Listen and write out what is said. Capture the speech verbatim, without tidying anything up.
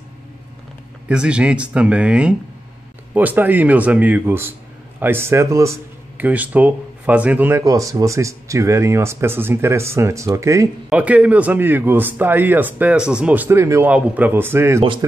Exigentes também. Pois tá aí, meus amigos, as cédulas que eu estou fazendo um negócio, se vocês tiverem umas peças interessantes, ok? Ok, meus amigos, tá aí as peças, mostrei meu álbum pra vocês, mostrei.